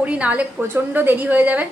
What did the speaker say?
করি, নাহলে প্রচণ্ড দেরি হয়ে যাবে।